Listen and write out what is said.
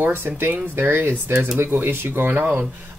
And things, there's a legal issue going on.